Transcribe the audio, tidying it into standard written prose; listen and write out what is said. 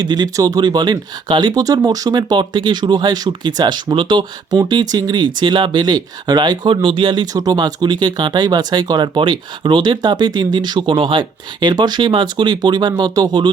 দিলীপ চৌধুরী বলেন, কালীপুজোর মরশুমের পর থেকে শুরু হয় শুটকি চাষ। মূলত পুঁটি, চিংড়ি, চেলা, বেলে, রায়খড়, নদিয়ালি ছোট মাছগুলিকে কাঁটাই বাছাই করার পরে রোদের তাপে 3 দিন শুকনো হয়। এরপর সেই মাছগুলি পরিমাণ মতো হলুদ।